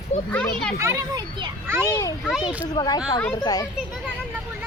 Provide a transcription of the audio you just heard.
अरे माहिती. हे इथंच बघा, ऐका अगोदर काय. तिथं जणांना.